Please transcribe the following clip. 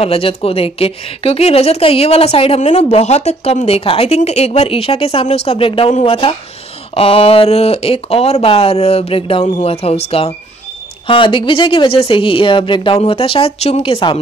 रजत को देख के, क्योंकि रजत का ये वाला साइड हमने ना बहुत कम देखा। I think एक बार ईशा के सामने उसका ब्रेकडाउन हुआ था और एक और बार ब्रेकडाउन हुआ था उसका, हाँ दिग्विजय की वजह से ही ब्रेकडाउन हुआ था शायद चुम के सामने।